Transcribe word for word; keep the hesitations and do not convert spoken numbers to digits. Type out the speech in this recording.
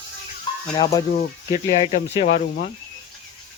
અને આ બાજુ કેટલી આઈટમ છે વારુમાં.